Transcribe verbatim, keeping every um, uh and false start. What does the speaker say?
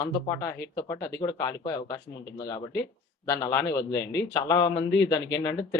దాంతో పాటు ఆ హీట్తో పాటు అది కూడా కాలిపోయే అవకాశం ఉంటుంది కాబట్టి దాన్ని అలానే వదిలేయండి. చాలా మంది దానికి ఏంటంటే.